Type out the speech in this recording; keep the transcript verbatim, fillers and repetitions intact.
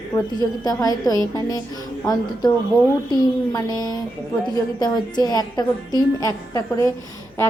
প্রতিযোগিতা হয় তো এখানে অন্তত বহু টিম মানে প্রতিযোগিতা হচ্ছে, একটা করে টিম একটা করে।